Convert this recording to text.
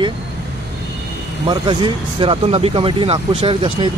मरकज़ी सिरातुन नबी कमेटी नागपुर शहर जश्न ईद।